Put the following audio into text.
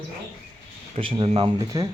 পেশেন্টের নাম লিখে।